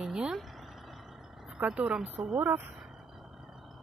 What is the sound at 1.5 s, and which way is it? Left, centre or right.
Speech, right.